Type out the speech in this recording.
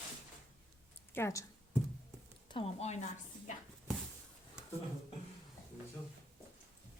Gel canım. Tamam, oynarsın, gel. Heyecan.